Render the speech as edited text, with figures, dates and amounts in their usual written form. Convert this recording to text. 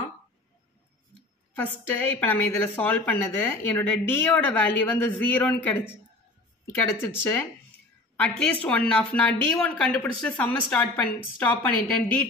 First இப்போ நம்ம இதில் சால்வ் பண்ணது என்னோட டியோட வேல்யூ வந்து 0ன்னு கிடச்சிடுச்சு. At least one of நான் D1 கண்டுபிடிச்சிட்டு சம்ம ஸ்டாப் பண்ணிட்டேன். டி.